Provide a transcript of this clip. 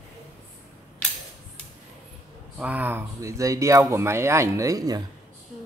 Wow, cái dây đeo của máy ảnh đấy nhỉ.